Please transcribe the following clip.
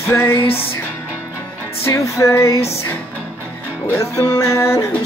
Face to face with the man who